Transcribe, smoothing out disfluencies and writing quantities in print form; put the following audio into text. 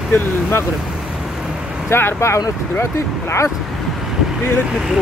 المغرب، الساعة 4:30 دلوقتي العصر، في نسمة.